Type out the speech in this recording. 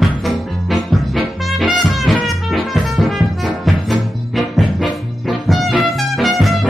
(no speech)